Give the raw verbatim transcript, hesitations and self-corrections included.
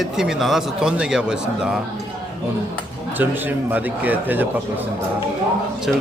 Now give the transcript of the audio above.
팀이 나눠서 돈 내기 하고 있습니다. 오늘 점심 맛있게 대접받고 있습니다.